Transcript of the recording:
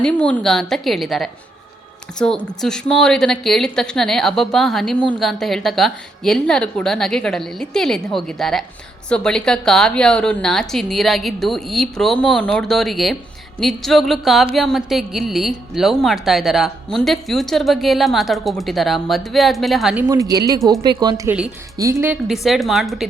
ಹನಿಮೂನ್ಗ ಅಂತ ಕೇಳಿದ್ದಾರೆ. ಸೊ ಸುಷ್ಮಾ ಅವರು ಇದನ್ನು ಕೇಳಿದ ತಕ್ಷಣವೇ ಅಬ್ಬಬ್ಬ ಹನಿಮೂನ್ಗ ಅಂತ ಹೇಳಿದಾಗ ಎಲ್ಲರೂ ಕೂಡ ನಗೆಗಡಲಲ್ಲಿ ತೇಲಿ ಹೋಗಿದ್ದಾರೆ. ಸೊ ಬಳಿಕ ಕಾವ್ಯ ಅವರು ನಾಚಿ ನೀರಾಗಿದ್ದು, ಈ ಪ್ರೋಮೋ ನೋಡಿದವರಿಗೆ ನಿಜವಾಗ್ಲೂ ಕಾವ್ಯ ಮತ್ತು ಗಿಲ್ಲಿ ಲವ್ ಮಾಡ್ತಾ ಇದ್ದಾರಾ, ಮುಂದೆ ಫ್ಯೂಚರ್ ಬಗ್ಗೆ ಎಲ್ಲ ಮಾತಾಡ್ಕೊಬಿಟ್ಟಿದ್ದಾರಾ, ಮದುವೆ ಆದಮೇಲೆ ಹನಿಮೂನ್ಗೆ ಎಲ್ಲಿಗೆ ಹೋಗಬೇಕು ಅಂತ ಹೇಳಿ ಈಗಲೇ ಡಿಸೈಡ್ ಮಾಡಿಬಿಟ್ಟಿದ್ದಾರೆ.